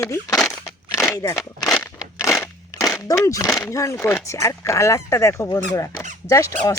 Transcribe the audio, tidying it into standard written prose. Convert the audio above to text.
দিই। এই দেখো, একদম ঝনঝন করছে। আর কালারটা দেখো বন্ধুরা, জাস্ট।